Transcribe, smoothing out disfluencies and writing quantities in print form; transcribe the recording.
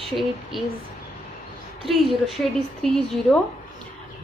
Shade is 30, shade is 30.